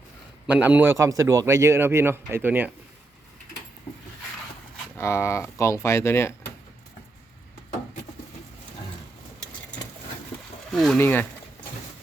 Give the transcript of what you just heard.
มันอำนวยความสะดวกได้เยอะนะพี่เนาะไอตัวเนี้ย กล่องไฟตัวเนี้ย อู้นี่ไง